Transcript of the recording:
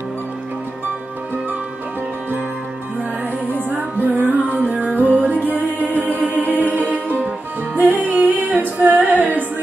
Rise up, we're on the road again. The year's first.